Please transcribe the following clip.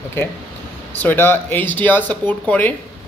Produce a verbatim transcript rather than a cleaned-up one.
ওকে, so এটা HDR support করে।